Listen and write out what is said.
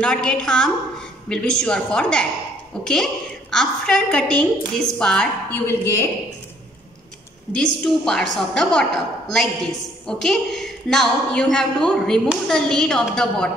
Not get harm, will be sure for that. Okay, after cutting this part, you will get these two parts of the bottle like this. Okay, now you have to remove the lid of the bottle.